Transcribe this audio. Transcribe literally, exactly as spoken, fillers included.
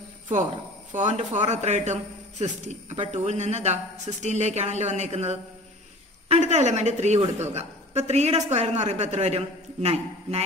Four. Four into four എത്ര കിട്ടും? Sixteen. അപ്പൊ ടൂവിൽ നിന്ന് ദാ സിക്സ്റ്റീനിലേക്കാണല്ലോ വന്നേക്കുന്നത്. അടുത്ത എലമെന്റ് ത്രീ കൊടുത്തു നോക്കാം. അപ്പൊ ത്രീയുടെ സ്ക്വയർ എന്ന് പറയുമ്പോൾ എത്ര വരും? നയൻ. നയൻ.